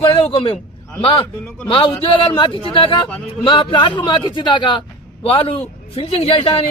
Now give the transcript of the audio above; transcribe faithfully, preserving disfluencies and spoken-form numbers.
ఊరుకోం మేము. మా మా ఉద్యోగాలు మాకు ఇచ్చేదాకా, మా ప్లాట్లు మాకు ఇచ్చేదాకా వాళ్ళు ఫినిషింగ్ చేసినా.